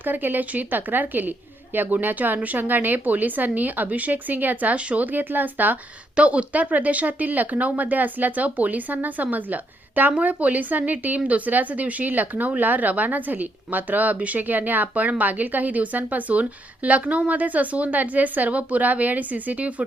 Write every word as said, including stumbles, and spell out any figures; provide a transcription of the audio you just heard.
केल्याची तक्रार केली. या गुन्ह्याच्या अनुषंगाने पोलिसांनी अभिषेक सिंग याचा शोध घेतला असता तो उत्तर प्रदेशातील लखनौमध्ये असल्याचं पोलिसांना समजलं. त्यामुळे पोलिसांनी टीम दुसऱ्याच दिवशी लखनौला रवाना झाली. मात्र अभिषेक याने आपण मागील काही दिवसांपासून लखनौमध्येच असून त्याचे सर्व पुरावे आणि सीसीटीव्ही.